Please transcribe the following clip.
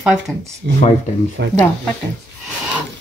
Five times. Five times. Да, five times.